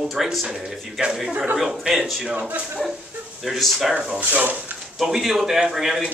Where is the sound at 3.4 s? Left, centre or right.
Centre.